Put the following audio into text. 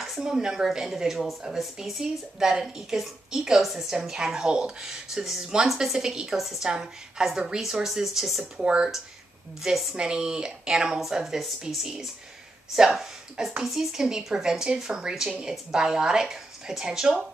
Maximum number of individuals of a species that an ecosystem can hold. So this is one specific ecosystem has the resources to support this many animals of this species. So a species can be prevented from reaching its biotic potential.